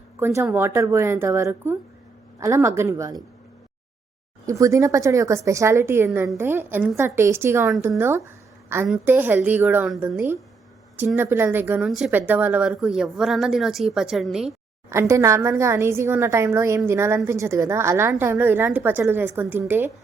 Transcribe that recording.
కొంచెం వాటర్ పోయేంత వరకు అలా మగ్గనివ్వాలి. ఈ పుదీనా పచ్చడి యొక్క స్పెషాలిటీ ఏంటంటే ఎంత టేస్టీగా ఉంటుందో అంతే హెల్దీ కూడా ఉంటుంది. చిన్న పిల్లల దగ్గర నుంచి పెద్దవాళ్ళ వరకు ఎవరన్నా తినొచ్చు ఈ పచ్చడిని. అంటే నార్మల్గా అనీజీగా ఉన్న టైంలో ఏం తినాలనిపించదు కదా, అలాంటి టైంలో ఇలాంటి పచ్చళ్ళు చేసుకొని తింటే.